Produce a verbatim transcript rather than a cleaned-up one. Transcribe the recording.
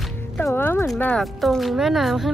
แต่ว่าเหมือนแบบตรงแม่น้ำข้าง